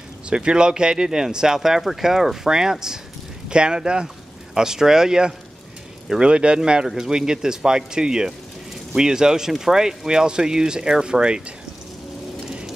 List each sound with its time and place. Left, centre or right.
0.3 s speech: centre